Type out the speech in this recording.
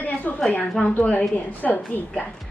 这件素素的洋装多了一点设计感。